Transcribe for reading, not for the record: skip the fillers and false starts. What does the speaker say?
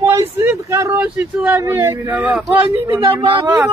Мой сын хороший человек. Он не виноват. Он не виноват.